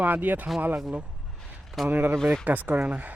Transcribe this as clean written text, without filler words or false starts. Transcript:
পা দিয়ে থামা লাগলো, কারণ এটার ব্রেক কাজ করে না।